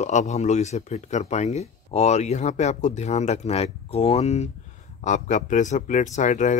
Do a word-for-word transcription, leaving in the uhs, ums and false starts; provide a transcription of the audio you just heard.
तो अब हम लोग इसे फिट कर पाएंगे। और यहाँ पे आपको ध्यान रखना है कौन आपका pressure plate side रहेगा।